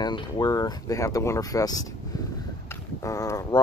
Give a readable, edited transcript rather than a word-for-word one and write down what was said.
And where they have the Winterfest.